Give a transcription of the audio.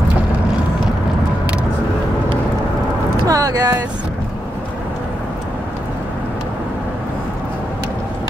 Smile, guys.